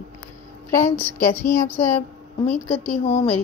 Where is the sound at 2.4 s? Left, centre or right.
Centre.